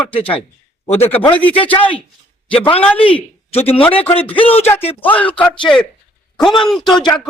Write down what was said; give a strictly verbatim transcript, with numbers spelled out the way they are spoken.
করতে চাই, ওদেরকে বলে দিতে চাই যে বাঙালি যদি মনে করে ভীরু জাতি ভুল করছে, ঘুমন্ত জাগ্রত।